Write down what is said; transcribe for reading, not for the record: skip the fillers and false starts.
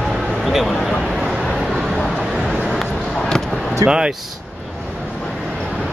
We'll get one in there. Nice.